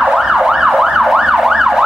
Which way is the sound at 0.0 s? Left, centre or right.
Centre.